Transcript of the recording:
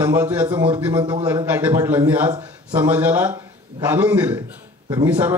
सांभाळतो याचं मूर्तिमंत उदाहरण काटे पाटलांनी आज समाजाला घालून दिले. तर मी सर्व.